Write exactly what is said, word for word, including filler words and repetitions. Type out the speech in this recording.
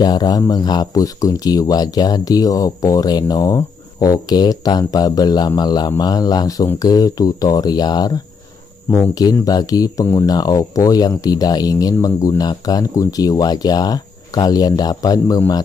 Cara menghapus kunci wajah di Oppo Reno. Oke, tanpa berlama-lama langsung ke tutorial. Mungkin bagi pengguna Oppo yang tidak ingin menggunakan kunci wajah, kalian dapat mematikan.